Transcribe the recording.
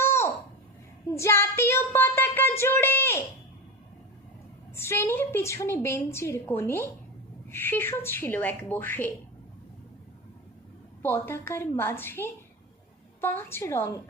জাতীয় পতাকা জুড়ে। শ্রেণীর পিছনে বেঞ্চের কোণে শিশু ছিল এক বসে। পতাকার মাঝে পাঁচ রং।